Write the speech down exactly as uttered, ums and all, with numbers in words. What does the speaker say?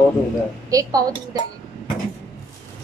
दूध है। एक पाव दूध है ये।